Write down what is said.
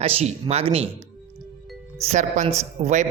अशी मागणी सरपंच.